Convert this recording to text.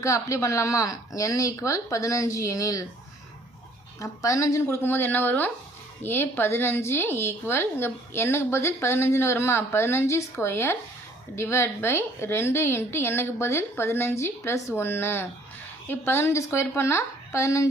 Apply பண்ணலாமா? N equal 15 எனில், 15ன்னு கொடுக்கும்போது என்ன வரும்? ஏ 15 ஈக்குவல், இங்கே என்னுக்கு பதில் 15ன்னு வருமா? 15 square divide by ரெண்டு இன்ட்டு என்னுக்கு பதில் 15 ப்ளஸ் 1. இப்போ 15 ஸ்கொயர் பண்ணால் 15.